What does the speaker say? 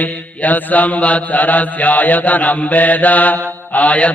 यः संवत्सरस्यायतनम् वेद।